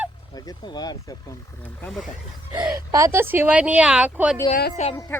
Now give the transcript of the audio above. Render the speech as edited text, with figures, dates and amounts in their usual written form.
હજી તો વાર છે ફોન કરવાનો, કાં બતા? આ તો શિવાની આખો દિવસ આમ.